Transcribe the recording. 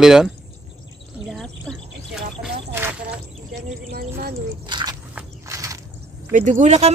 Doon? Wala pa. May dugo na kami.